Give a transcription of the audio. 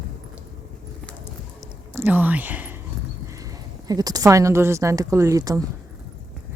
Ой. Як тут файно дуже, знаєте, коли літом.